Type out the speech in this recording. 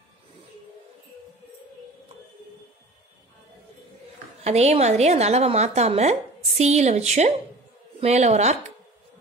அதே மாதிரி அந்த அளவை மாற்றாமல் சியில் வச்சு மேலே ஒரு ஆர்க்.